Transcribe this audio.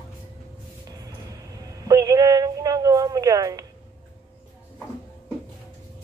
Uy, sila, anong ginagawa mo dyan?